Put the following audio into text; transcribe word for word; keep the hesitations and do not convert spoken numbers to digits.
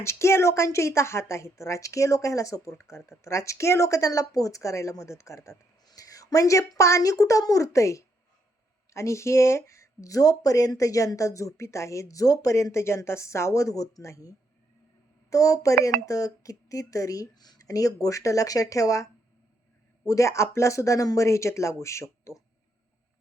राजकीय लोकांचे इथं हात आहेत. राजकीय लोक ह्याला सपोर्ट करतात, राजकीय लोक त्यांना पोहोच करायला मदत करतात. म्हणजे पाणी कुठं मुरतंय? आणि हे जोपर्यंत जनता झोपीत आहे, जोपर्यंत जनता सावध होत नाही तोपर्यंत कितीतरी. आणि एक गोष्ट लक्षात ठेवा, उद्या आपलासुद्धा नंबर ह्याच्यात लागू शकतो.